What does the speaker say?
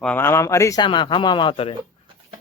આમ આમ આમ અરીસામાં આમ આમ આવતો રે.